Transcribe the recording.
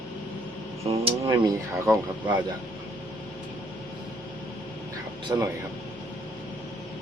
ไม่มีขากล้องครับว่าจะ ขับซะหน่อยครับ